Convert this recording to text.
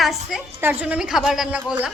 আসছে, তার জন্য আমি খাবার রান্না করলাম।